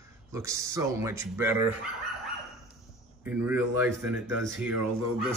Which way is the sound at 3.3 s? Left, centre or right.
Centre.